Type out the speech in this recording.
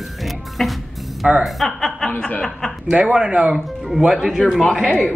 Pink. All right. On his head. They want to know, what did your mom, hey,